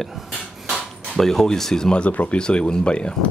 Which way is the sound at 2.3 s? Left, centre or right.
Centre.